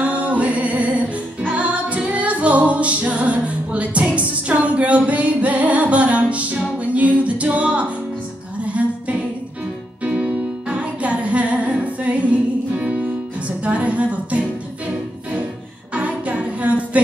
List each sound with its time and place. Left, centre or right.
0.0 s music: right
8.6 s a sound: right
10.0 s music: right
15.9 s music: right